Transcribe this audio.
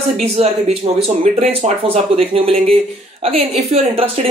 से 20,000 के बीच में होगी। सो mid range smartphones आपको देखने को मिलेंगे। Again if you are interested.